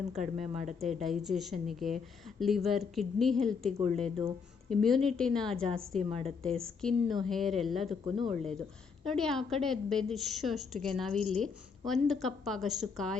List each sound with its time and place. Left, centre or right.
0.1 s a woman's voice: centre